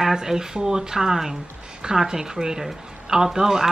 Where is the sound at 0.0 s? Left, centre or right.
Centre.